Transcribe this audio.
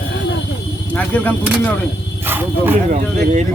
নারকেল খান তুলি না রে।